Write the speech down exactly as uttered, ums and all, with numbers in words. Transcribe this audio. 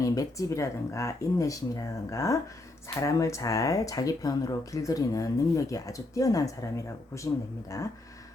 맷집이라든가 인내심이라든가 사람을 잘 자기 편으로 길들이는 능력이 아주 뛰어난 사람이라고 보시면 됩니다.